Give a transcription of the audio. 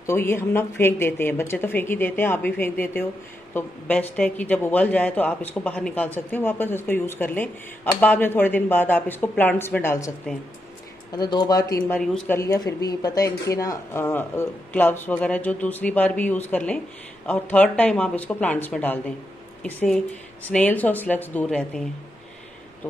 तो ये हम ना फेंक देते हैं, बच्चे तो फेंक ही देते हैं, आप भी फेंक देते हो। तो बेस्ट है कि जब उबल जाए तो आप इसको बाहर निकाल सकते हैं, वापस इसको यूज़ कर लें। अब बाद में थोड़े दिन बाद आप इसको प्लांट्स में डाल सकते हैं। मतलब 2 बार 3 बार यूज़ कर लिया, फिर भी पता है इनके ना ग्लव्स वगैरह जो दूसरी बार भी यूज़ कर लें और थर्ड टाइम आप इसको प्लांट्स में डाल दें, इससे स्नेल्स और स्लग्स दूर रहते हैं। तो।